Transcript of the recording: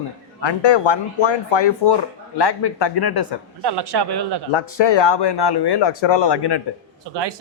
అంటే 1.54 ల్యాక్ మీకు తగ్గినట్టే సార్. అంటే 1,50,000 దాకా. 1,54,000 అక్షరాల తగ్గినట్టే. So guys.